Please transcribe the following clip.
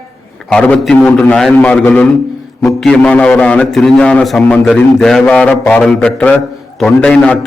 63 நாயன்மார்களுள் முக்கியமானவரான திருஞான சம்பந்தரின் தேவார பாடல் பெற்ற தொண்டை நாட்டு.